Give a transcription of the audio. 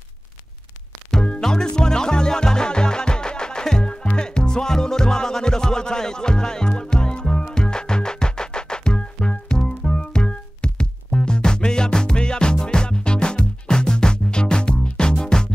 Now this one I call you agony. So I don't know the mama gonna just hold tight. Me up, me up, me up.